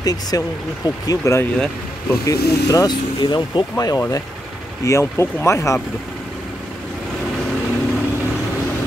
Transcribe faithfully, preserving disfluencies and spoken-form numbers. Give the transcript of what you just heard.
Tem que ser um, um pouquinho grande, né? Porque o trânsito ele é um pouco maior, né? E é um pouco mais rápido.